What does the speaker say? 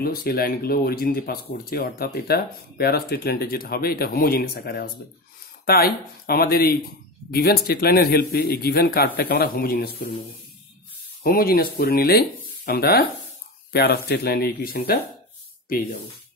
সেই লাইনগুলো অরিজিন দিয়ে পাস করছে, অর্থাৎ এটা pair of straight লাইনটা যেটা হবে, এটা হোমোজিনিয়াস আকারে আসবে। তাই আমাদের এই গিভেন স্ট্রেট লাইনের হেল্পে এই গিভেন কার্ভটাকে আমরা হোমোজিনিয়াস করে নেব। হোমোজিনিয়াস করে নিলেই আমরা pair of straight লাইনের ইকুয়েশনটা পেয়ে যাব।